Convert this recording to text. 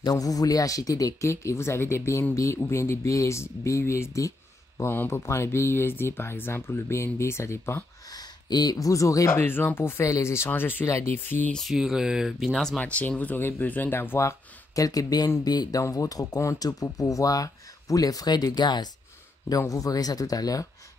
Donc, vous voulez acheter des cakes et vous avez des BNB ou bien des BUSD. Bon, on peut prendre le BUSD par exemple, le BNB, ça dépend. Et vous aurez besoin pour faire les échanges sur la DeFi, sur Binance Smart Chain, vous aurez besoin d'avoir quelques BNB dans votre compte pour les frais de gaz. Donc, vous verrez ça tout à l'heure.